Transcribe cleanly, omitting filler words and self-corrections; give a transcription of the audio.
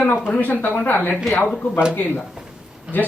ನಾವು ಪರ್ಮಿಷನ್ ತಗೊಂಡ್ರೆ ಆ ಲೆಟರ್ ಯಾವುದಕ್ಕೂ ಬಳಕೆ ಇಲ್ಲ. ಜಸ್ಟ್.